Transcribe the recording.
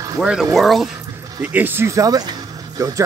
Where the world, the issues of it, don't